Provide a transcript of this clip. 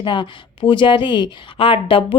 పూజారి ఆ డబ్బు.